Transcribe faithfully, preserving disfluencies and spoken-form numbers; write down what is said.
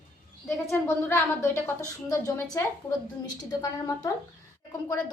দেখেছেন বন্ধুরা, আমার দইটা কত সুন্দর জমেছে, পুরো মিষ্টি দোকানের মতন। এরকম করে।